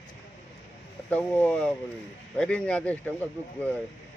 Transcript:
तो वो फायरिंग यानाः सिस्टम का।